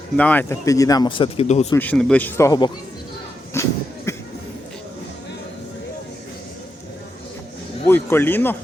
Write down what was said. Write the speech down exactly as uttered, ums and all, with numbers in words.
Давайте підійдемо все-таки до Гуцульщини ближче з того боку. Вуйко Ліно.